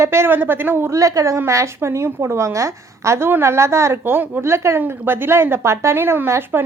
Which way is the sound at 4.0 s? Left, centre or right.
Right.